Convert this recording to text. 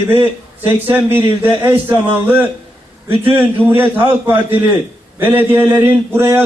Gibi 81 ilde eş zamanlı bütün Cumhuriyet Halk Partili belediyelerin buraya